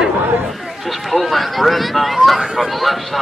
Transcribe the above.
Just pull that red knob back on the left side.